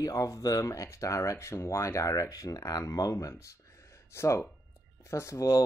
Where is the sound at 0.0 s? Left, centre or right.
Left.